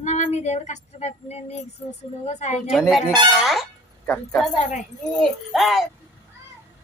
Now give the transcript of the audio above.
మీ దేవుడు కష్టపెట్టి నీకు సులువుగా సాయం మరి చేస్తాడు.